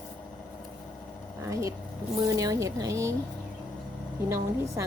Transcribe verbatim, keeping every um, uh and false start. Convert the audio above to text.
ป้าเฮ็ดทุกมือแนวเฮ็ดให้ พี่น้องที่สั่ง